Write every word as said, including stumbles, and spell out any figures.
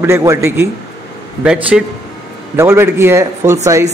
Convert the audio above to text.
बढ़िया क्वालिटी की। Bedsheet double bed की है, फुल साइज।